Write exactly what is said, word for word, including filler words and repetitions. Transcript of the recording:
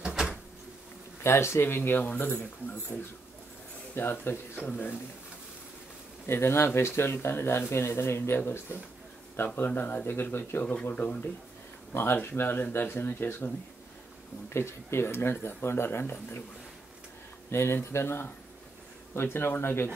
Cash saving ఏమి ఉండదు మీకు, నాకు తెలుసు. జాగ్రత్తగా చేసుకుని రండి. ఏదైనా ఫెస్టివల్ కానీ దానికైనా ఏదైనా ఇండియాకి వస్తే తప్పకుండా నా దగ్గరికి వచ్చి ఒక పూట ఉండి మహాలక్ష్మి ఆలయం దర్శనం చేసుకుని ఉంటే చెప్పి వెళ్ళండి, తప్పకుండా రండి అందరూ కూడా. నేను ఎంతకన్నా వచ్చినప్పుడు నాకు ఎక్కువ.